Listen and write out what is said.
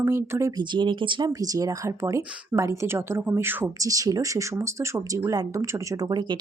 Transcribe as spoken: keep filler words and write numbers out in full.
Minute ধরে ভিজিয়ে রেখেছিলাম। ভিজিয়ে রাখার পরে বাড়িতে যত রকমের সবজি ছিল সে সমস্ত সবজিগুলো একদম ছোটো ছোটো করে কেটে।